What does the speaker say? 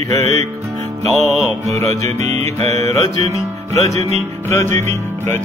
है एक नाम रजनी है, रजनी रजनी रजनी।